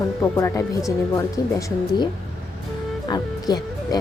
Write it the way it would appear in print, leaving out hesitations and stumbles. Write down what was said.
পকোড়াটা ভেজে নেবো আর কি বেসন দিয়ে। আর।